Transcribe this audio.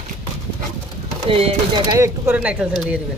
এই জায়গায় একটু করে নারকেল তেল দিয়ে দিবেন।